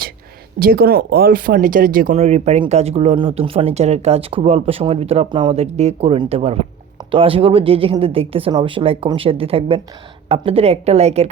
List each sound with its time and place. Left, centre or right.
0.6 s speech: right